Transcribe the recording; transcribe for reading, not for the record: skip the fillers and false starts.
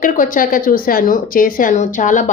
ఇక్కడికి వచ్చాక చూశాను, చేశాను, చాలా.